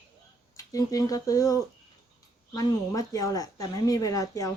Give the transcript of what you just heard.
จริงๆก็ซื้อ มันหมูมาเจียวแหละ แต่ไม่มีเวลาเจียว